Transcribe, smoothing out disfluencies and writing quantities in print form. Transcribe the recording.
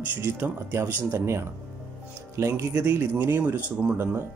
ശുചിത്വം അത്യാവശ്യം തന്നെയാണ്. ലൈംഗികതയിൽ ഇങ്ങനെയും ഒരു സുഖമുണ്ടെന്ന്.